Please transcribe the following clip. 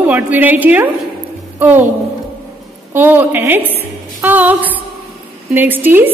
What we write here? O. O X, ox. Next is